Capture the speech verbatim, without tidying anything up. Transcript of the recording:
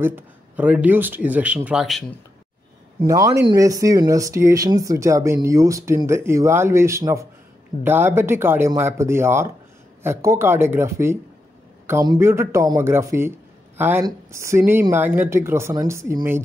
With reduced ejection fraction. Non-invasive investigations which have been used in the evaluation of diabetic cardiomyopathy are echocardiography, computed tomography, and cine magnetic resonance imaging.